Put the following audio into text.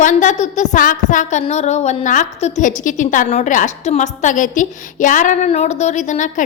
ಒಂದ ತುತ್ತು ಸಾಕು ಸಾಕು ಅನ್ನೋರು ಒಂದು ನಾಲ್ಕು ತುತ್ತು ಹೆಚ್ಚಿಗೆ ತಿಂತಾರೆ ನೋಡ್ರಿ, ಅಷ್ಟು ಮಸ್ತ್ ಆಗೈತಿ. ಯಾರನ್ನ ನೋಡಿದವ್ರು ಇದನ್ನ.